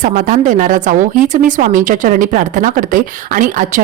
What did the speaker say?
समाधान देणारा जावो, हीच मी स्वामींच्या चरणी प्रार्थना करते आणि आजच्या.